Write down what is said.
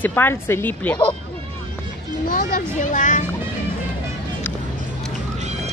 Пальцы липли. Много взяла.